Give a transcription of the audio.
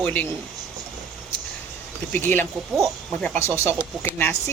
Uling pipigilan ku pu, mapapasoso ku pu keng nasi.